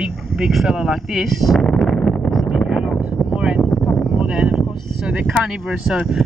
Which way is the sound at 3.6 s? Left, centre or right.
Centre.